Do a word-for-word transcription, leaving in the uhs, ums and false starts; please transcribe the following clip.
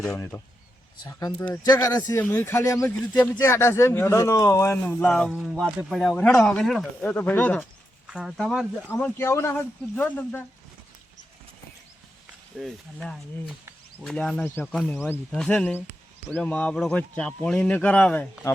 દેવાની તો. શકન તો ચે કરે છે, મેં ખાલી અમે કીધું તેમ ચે આડા છે એમ કીધું. હેડો નો હવે લા- વાતે પડ્યા વગર હેડો હવે હેડો. એ તો ભાઈ જો તો. તા- તમારે અમને કેવું ના હોય તો જો ને તમ તાર. એ અલા એ ઓલાના શકન એવા લીધા છે ને, ઓલો માં આપણો કોઈ ચાપણી ને કરાવે.